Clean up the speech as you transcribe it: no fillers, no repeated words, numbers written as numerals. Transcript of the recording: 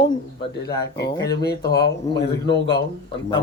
Badilaki. Oo. Kayo mito, haw. May rignugaw. Ang